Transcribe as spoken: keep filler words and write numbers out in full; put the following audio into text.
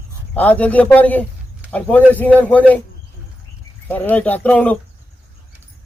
ఆ జల్దీ చెప్పానికి అది ఫోన్ చేసి సీనియర్ ఫోన్ చేయి. సరే రైట్, అత్ర ఉండు.